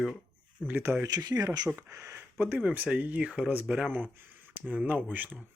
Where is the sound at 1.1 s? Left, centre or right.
Right.